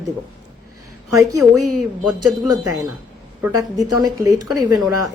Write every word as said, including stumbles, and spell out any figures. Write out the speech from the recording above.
দিব। হয় কি, ওই বজ্জাতগুলো দেয় না, প্রোডাক্ট দিতে অনেক লেট করে, ইভেন ওরা।